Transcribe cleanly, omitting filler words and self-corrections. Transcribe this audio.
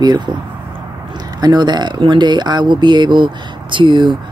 Beautiful. I know that one day I will be able to